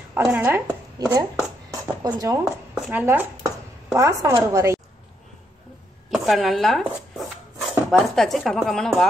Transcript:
அதனால் இதை கொஞ்சம் நல்லா வாசம் வரும் வரை இப்போ நல்லா வறுத்தாச்சு. கம கமன்னு.